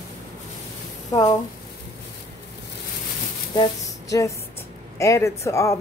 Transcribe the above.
So that's just added to all